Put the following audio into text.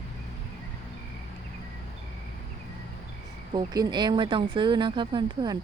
ปลูกกินเองไม่ต้องซื้อนะคะเพื่อนๆ